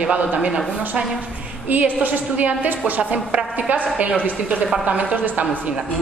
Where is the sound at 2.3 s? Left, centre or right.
Right.